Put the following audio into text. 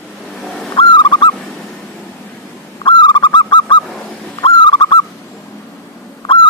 (no speech)